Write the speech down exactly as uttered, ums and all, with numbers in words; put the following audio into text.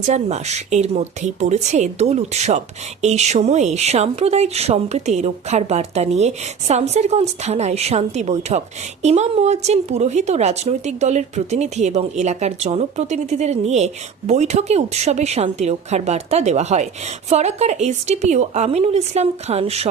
রমজান মাস, এর মধ্যেই পড়েছে দোল উৎসব। এই সময়ে সাম্প্রদায়িক সম্প্রীতি রক্ষার বার্তা নিয়ে সামশেরগঞ্জ থানায় শান্তি বৈঠক। ইমাম, মুয়াজ্জিন, পুরোহিত ও রাজনৈতিক দলের প্রতিনিধি এবং এলাকার জনপ্রতিনিধিদের নিয়ে বৈঠকে উৎসবে শান্তি রক্ষার বার্তা দেওয়া হয়। ফরাক্কার এসডিপিও আমিনুল ইসলাম খান।